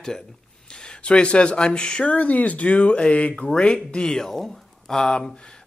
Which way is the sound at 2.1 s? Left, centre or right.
Left.